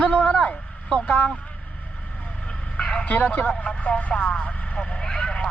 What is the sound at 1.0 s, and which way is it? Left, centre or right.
Speech, left.